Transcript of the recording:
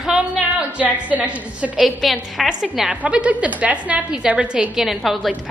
Home now. Jaxton actually just took a fantastic nap. Probably took the best nap he's ever taken in probably like the